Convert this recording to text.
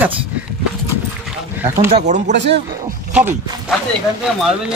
আছে, এখন যা গরম পড়েছে হবেই। আচ্ছা, এখান থেকে মার্বেল।